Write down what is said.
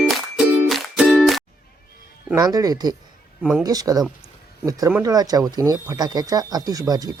नांदेड येथे मंगेश कदम मित्रमंडळाच्या वतीने फटाक्याच्या आतिषबाजीत.